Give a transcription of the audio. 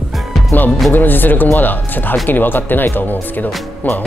まあ、僕の実力もまだちょっとはっきり分かってないと思うんですけど、まあ。